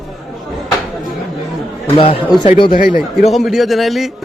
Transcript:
আমরা ওই সাইডেও দেখাইলাই। এরকম ভিডিও জেনারেলি।